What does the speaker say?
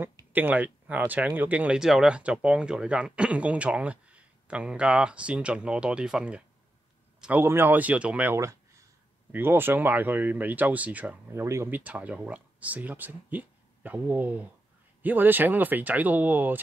經理啊，請咗經理之後咧，就幫助你間工廠咧更加先進，攞多啲分嘅。好，咁一開始我做咩好咧？如果我想賣去美洲市場，有呢個 Mita 就好啦，四粒星，咦，有喎，咦，或者請個肥仔都好喎。